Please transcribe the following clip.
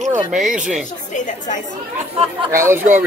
You're amazing. She'll stay that size. All right, let's go over.